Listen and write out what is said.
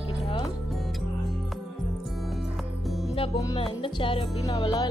இந்த பொம்மை, இந்த சேர் அப்படின்னு அவளா.